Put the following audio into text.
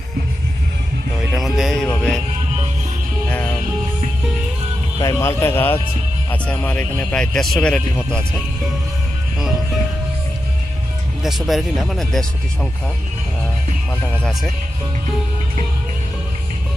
তো এটার মধ্যে এইভাবে প্রায় মালটা গাছ আছে আমার এখানে, প্রায় 150 ভ্যারাইটির মতো আছে। 150 ভ্যারাইটি না, মানে 150টি সংখ্যা মালটা গাছ আছে।